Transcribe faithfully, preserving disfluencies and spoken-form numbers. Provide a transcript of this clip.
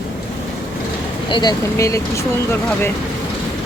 এই দেখেন মেলে কি সুন্দরভাবে।